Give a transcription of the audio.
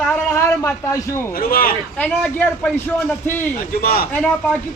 તારણહાર માતા છું. એના ઘેર પૈસો નથી, એના પાકીટ.